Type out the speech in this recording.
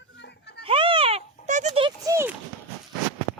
হ্যাঁ, তাই তো দেখছি।